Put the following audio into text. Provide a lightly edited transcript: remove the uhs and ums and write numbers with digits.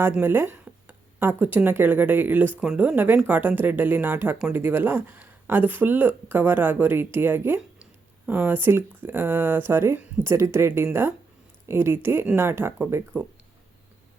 ಆದಮೇಲೆ ಆ ಕುಚ್ಚನ್ನು ಕೆಳಗಡೆ ಇಳಿಸ್ಕೊಂಡು ನಾವೇನು ಕಾಟನ್ ಥ್ರೆಡ್ಡಲ್ಲಿ not ಹಾಕ್ಕೊಂಡಿದ್ದೀವಲ್ಲ, ಅದು ಫುಲ್ ಕವರ್ ಆಗೋ ರೀತಿಯಾಗಿ ಸಿಲ್ಕ್ ಸಾರಿ ಜರಿ ಥ್ರೆಡ್ಡಿಂದ ಈ ರೀತಿ ನಾಟ್ ಹಾಕೋಬೇಕು.